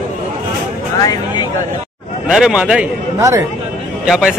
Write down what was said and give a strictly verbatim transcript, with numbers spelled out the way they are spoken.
नर मादा ही है। नर है। क्या पैसे?